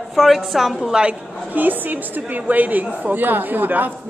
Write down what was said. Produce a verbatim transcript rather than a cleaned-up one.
For example, like he seems to be waiting for Yeah, computer. Yeah.